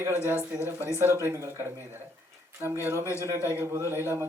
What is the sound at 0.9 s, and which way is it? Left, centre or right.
Speech, right.